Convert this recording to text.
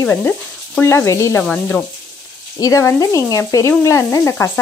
வந்து ஃபுல்லாக வெளியில் வந்துடும். இதை வந்து நீங்கள் பெரியவங்களாக இருந்தால் இந்த